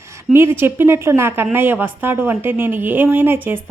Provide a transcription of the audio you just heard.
మీరు చెప్పినట్లు నా కన్నయ్య వస్తాడు అంటే నేను ఏమైనా చేస్తాను.